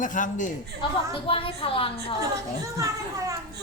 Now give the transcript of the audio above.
ระฆังดิ เขาบอกนึกว่าให้พลังเขา นึกว่าให้พลัง